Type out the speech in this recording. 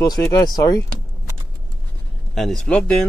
Close for you guys, sorry. And it's plugged in.